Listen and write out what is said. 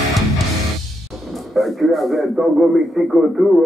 QRZ Tango Mexico 2.